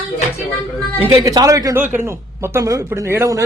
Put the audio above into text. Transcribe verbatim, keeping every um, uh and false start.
ఇంకా ఇంకా చాలా పెట్టిండు ఇక్కడ నువ్వు మొత్తం ఇప్పుడు ఏడ ఉన్నాయి.